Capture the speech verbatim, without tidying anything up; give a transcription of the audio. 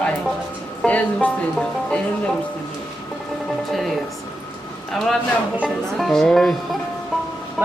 এই উঠছিল, এই উঠছিল, সেরে গেছে। আমরা। ওই।